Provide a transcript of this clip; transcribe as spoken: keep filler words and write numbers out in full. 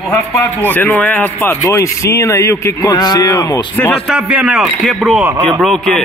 O raspador. Você não é raspador, ensina aí o que aconteceu, moço. Você já tá vendo aí, ó, quebrou. Ó. Quebrou o quê?